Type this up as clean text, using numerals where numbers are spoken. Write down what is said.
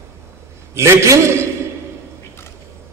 लेकिन।